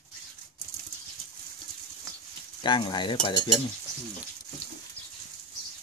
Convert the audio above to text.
ก้างหลายเด้อปลาตะเพียนนี่